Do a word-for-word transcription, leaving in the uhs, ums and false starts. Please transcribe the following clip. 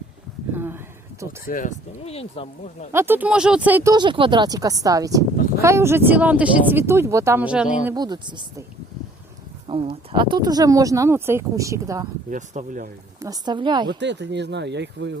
А, тут. Це, ну, я не знаю, можна. А тут може оцей теж квадратик оставить. Хай вже ці ландиші цвітуть, бо там вже вони Ну да. не будуть цвісти. От. А тут уже можна, ну, цей кущик, да. Я оставляю. Оставляй. Вот это не знаю, я их вы.